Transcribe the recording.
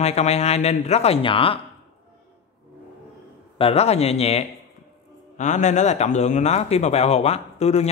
2022 nên rất là nhỏ và rất là nhẹ nhẹ. Đó, nên đó là trọng lượng của nó khi mà vào hộp á tương đương.